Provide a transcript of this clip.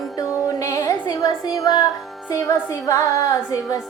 అంటూనే శివ శివ శివ శివ శివ.